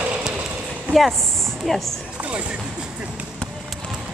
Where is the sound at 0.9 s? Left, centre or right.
Centre.